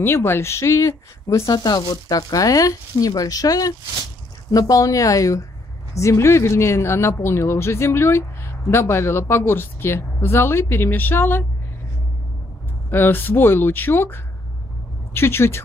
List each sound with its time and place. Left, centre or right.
0.0 s speech: left
1.5 s speech: left
12.9 s speech: left